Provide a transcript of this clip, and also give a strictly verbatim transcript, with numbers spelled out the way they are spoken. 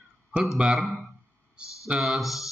Health bar uh,